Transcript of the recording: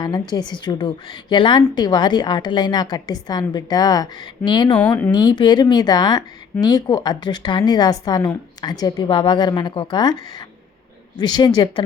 ధ్యానం చేసి చూడు. ఎలాంటి వారి ఆటలైనా కట్టిస్తాను బిడ్డ. నేను నీ పేరు మీద నీకు అదృష్టాన్ని రాస్తాను అని చెప్పి బాబాగారు మనకు ఒక విషయం చెప్తున్నారు.